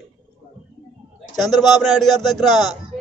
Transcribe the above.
చంద్రబాబు నాయుడు గారి దగ్గర.